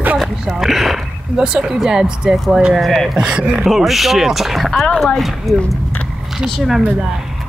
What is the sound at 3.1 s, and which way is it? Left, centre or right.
Speech, centre.